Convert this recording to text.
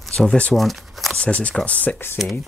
So this one says it's got 6 seeds.